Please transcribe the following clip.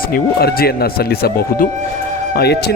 ನೀವು ಅರ್ಜಿಯನ್ನು ಸಲ್ಲಿಸಬಹುದು. ಹೆಚ್ಚಿನ.